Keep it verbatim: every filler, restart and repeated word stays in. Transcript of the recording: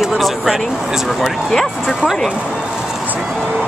Little Is it setting. Is it recording? Yes, it's recording. Oh, wow.